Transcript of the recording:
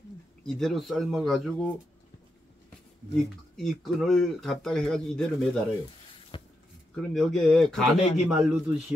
이대로 삶아가지고 이 끈을 갖다가 해가지고 이대로 매달아요. 그럼 여기에 가매기 말루듯이.